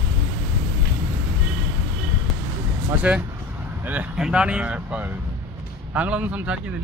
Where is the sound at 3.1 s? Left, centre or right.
Centre.